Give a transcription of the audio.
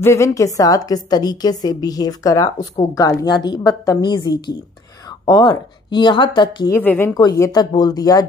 Woven के साथ किस तरीके से बिहेव करा, उसको गालियां दी, बदतमीजी की और यहां तक कि विविन को ये तक बोल दिया।